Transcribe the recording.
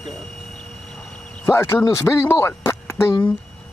Faster than the speeding bullet. Ding.